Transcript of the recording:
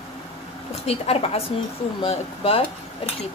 وخذيت 4 سنون ثوم كبار رحيت.